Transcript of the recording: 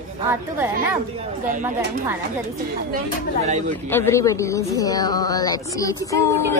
आ तो गया ना गर्मा गर्म खाना, जल्दी से खा। Everybody is here, let's eat food.